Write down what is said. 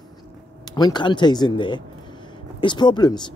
When Kante's in there, it's problems.